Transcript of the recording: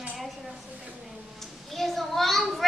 My ears are not so big anymore. He has a long